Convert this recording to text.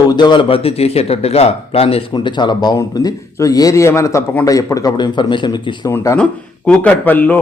ఉద్యోగాలు భర్తీ చేసేటట్టుగా ప్లాన్ చేసుకుంటే చాలా బాగుంటుంది. సో ఏది ఏమైనా తప్పకుండా ఎప్పటికప్పుడు ఇన్ఫర్మేషన్ మీకు ఇస్తూ ఉంటాను. కూకట్పల్లిలో